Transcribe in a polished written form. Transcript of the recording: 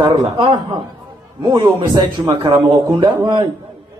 La mun y'o message ci ma karamɔgɔ kunda.